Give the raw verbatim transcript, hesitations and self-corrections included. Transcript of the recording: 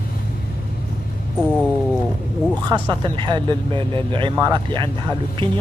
وخاصة الحال العمارات اللي عندها le pignon.